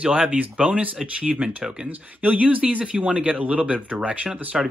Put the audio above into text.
You'll have these bonus achievement tokens. You'll use these if you want to get a little bit of direction at the start of